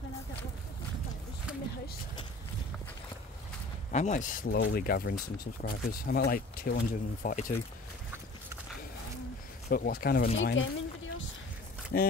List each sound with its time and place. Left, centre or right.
3.9 s speech: left
9.7 s speech: left
10.3 s speech: left
11.9 s speech: left